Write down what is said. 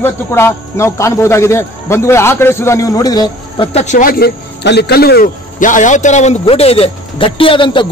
ಇವತ್ತು ಕೂಡ ನಾವು ಕಾಣಬಹುದಾಗಿದೆ. ಬಂಧುಗಳು, ಆ ಕಡೆ ಸುಧಾ ನೀವು ನೋಡಿದ್ರೆ ಪ್ರತ್ಯಕ್ಷವಾಗಿ ಅಲ್ಲಿ ಕಲ್ಲುಗಳು ಯಾವ ತರ ಒಂದು ಗೋಡೆ ಇದೆ, ಗಟ್ಟಿಯಾದಂಥ.